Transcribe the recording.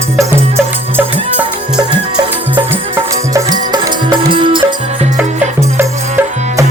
(no speech)